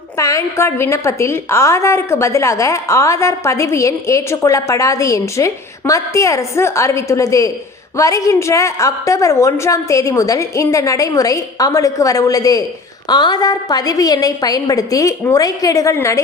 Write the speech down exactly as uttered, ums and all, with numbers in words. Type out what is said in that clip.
PAN card விண்ணப்பத்தில் ஆதாருக்கு பதிலாக ஆதார் பதிவு எண் ஏற்றுக்கொள்ளப்படாது என்று மத்திய அரசு அறிவித்துள்ளது. வருகின்ற அக்டோபர் ஒன்றாம் தேதி முதல் இந்த நடைமுறை அமலுக்கு வரவுள்ளது. ஆதார் பதிவு எண்ணை பயன்படுத்தி முறைகேடுகள் நடை.